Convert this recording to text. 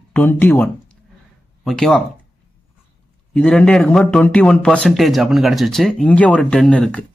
21. ஓகேவா? இது ரெண்டும் எடுக்கும்போது 21% அப்படின்னு கிடச்சிச்சு. இங்கே ஒரு 10 இருக்குது.